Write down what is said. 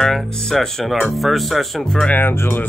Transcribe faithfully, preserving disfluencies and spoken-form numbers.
Session, our first session for Angela.